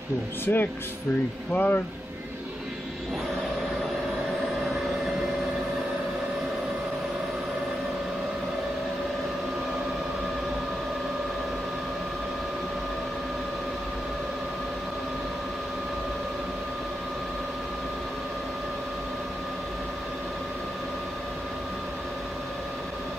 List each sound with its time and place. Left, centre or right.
0.5 s speech: left